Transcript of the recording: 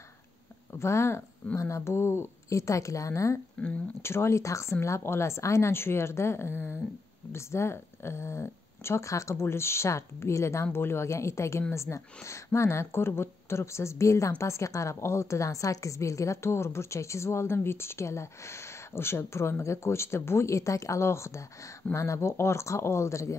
Va mana bu etaklarni chiroyli taqsimlab olasiz. Aynan shu yerda bizda chok haqi bo'lishi shart belidan bo'lib olgan etagimizni. Mana ko'rib turibsiz, beldan pastga qarab 6 dan 8 belgilab to'g'ri burchak chizib oldim. Вытачка lar o'sha пройма ga ko'chdi. Bu etak alohida, mana bu orqa oldiga.